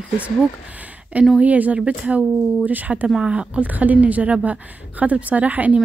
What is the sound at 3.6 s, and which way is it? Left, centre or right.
A woman's voice, right.